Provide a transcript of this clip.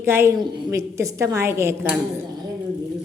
വ്യത്യസ്തമായ കേക്കാണിത്.